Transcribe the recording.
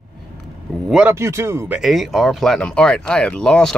What up, YouTube? AR Platinum. All right, I had lost